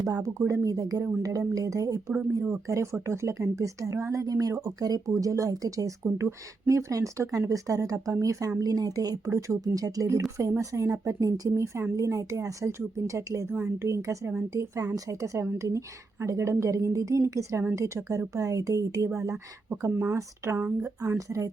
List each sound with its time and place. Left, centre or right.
0.0 s a woman's voice: right